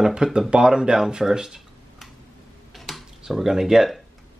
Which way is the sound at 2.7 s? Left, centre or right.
Centre.